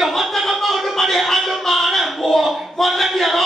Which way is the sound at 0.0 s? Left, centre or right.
Centre.